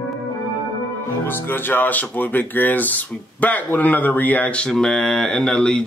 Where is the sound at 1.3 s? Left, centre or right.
Left.